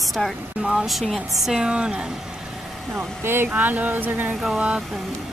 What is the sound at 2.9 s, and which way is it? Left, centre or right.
Speech, right.